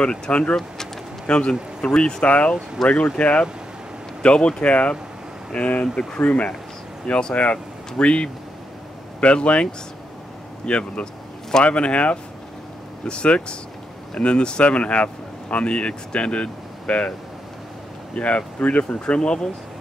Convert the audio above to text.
Tundra. Comes in three styles: regular cab, double cab, and the CrewMax. You also have three bed lengths. You have the 5.5, the 6, and then the 7.5 on the extended bed. You have three different trim levels.